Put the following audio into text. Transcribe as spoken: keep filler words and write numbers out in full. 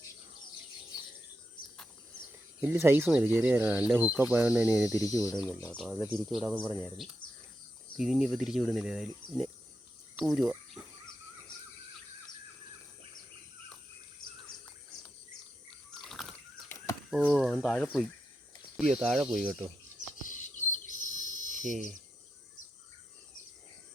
വലിയ സൈസൊന്നുമില്ല, ചെറിയ നല്ല ഹുക്കപ്പ് ആയതുകൊണ്ട് തന്നെ ഇതിനെ തിരിച്ചു വിടുന്നില്ല കേട്ടോ. അല്ല തിരിച്ചു വിടാമെന്ന് പറഞ്ഞായിരുന്നു, ഇതിനിപ്പോൾ തിരിച്ചു വിടുന്നില്ല. ഏതായാലും പിന്നെ ഊരുക. ഓ, അവൻ താഴെ പോയി, അയ്യോ താഴെ പോയി കേട്ടോ. ശേ.